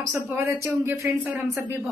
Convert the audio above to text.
आप सब बहुत अच्छे होंगे फ्रेंड्स और हम सब भी।